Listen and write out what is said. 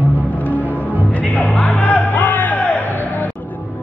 E digo,